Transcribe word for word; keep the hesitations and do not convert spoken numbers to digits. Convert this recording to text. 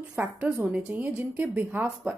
Factors होने चाहिए जिनके बिहाफ पर।